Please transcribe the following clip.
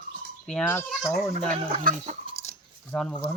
পেঁয়াজ সহ অন্যান্য জিনিস জন্মগ্রহণ।